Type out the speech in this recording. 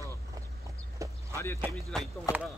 다리에 데미지가 있던 거라.